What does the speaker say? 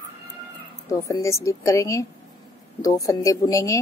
दो फंदे स्लिप करेंगे, दो फंदे बुनेंगे।